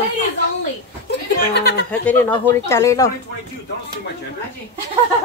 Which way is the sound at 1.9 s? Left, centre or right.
Centre.